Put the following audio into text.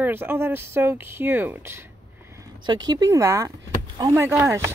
Oh, that is so cute. So keeping that. Oh my gosh.